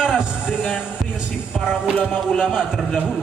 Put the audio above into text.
Selaras dengan prinsip para ulama-ulama terdahulu.